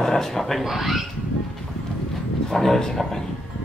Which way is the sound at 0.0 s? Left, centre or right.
Centre.